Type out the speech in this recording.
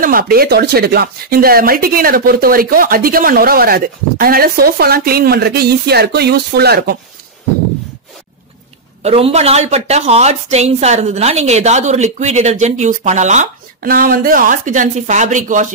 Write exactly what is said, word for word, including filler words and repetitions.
நம்ம அப்படியே தொடச்சு எடுக்கலாம். இந்த மல்டி கிளீனரை பொறுத்த வரைக்கும் அதிகமா நுர வராது. அதனால சோஃபாலாம் கிளீன் பண்றதுக்கு ஈஸியா இருக்கும், யூஸ்ஃபுல்லா இருக்கும். ரொம்ப நாள் பட்ட ஹார்ட் ஸ்டெயின்ஸா இருந்ததுன்னா நீங்க ஏதாவது ஒரு liquid detergent use பண்ணலாம். நான் வந்து ask Jhansi fabric wash.